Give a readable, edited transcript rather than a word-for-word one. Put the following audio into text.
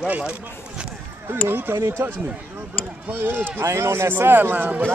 I like. He can't even touch me. I ain't on that sideline, but.